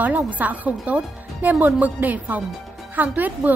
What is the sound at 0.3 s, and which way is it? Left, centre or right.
A woman's voice, right.